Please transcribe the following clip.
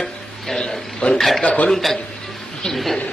पण खटका खोलून टाकी.